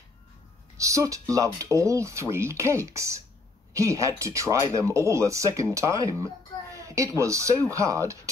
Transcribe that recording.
Soot loved all three cakes. He had to try them all a second time. It was so hard.